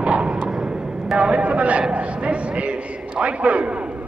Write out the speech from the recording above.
Now into the left, this is Typhoon.